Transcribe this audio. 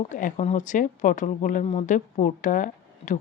এখন হচ্ছে পটলগুলোর মধ্যে পুরটা।